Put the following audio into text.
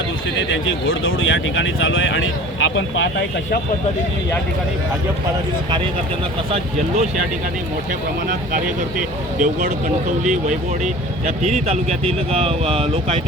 दृष्टीने त्यांची घोडदौड या ठिकाणी चालू आहे आणि आपण पाहत आहे कशा पद्धतीने या ठिकाणी भाजप पदाधिकारी कार्यकर्त्यांना कसा जल्लोष या ठिकाणी मोठ्या प्रमाणात कार्यकर्ते देवगड, कणकवली, वैभववाडी या तिन्ही तालुक्यातील लोक आहेत.